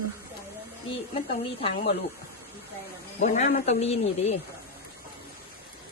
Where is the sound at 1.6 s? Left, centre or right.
Centre.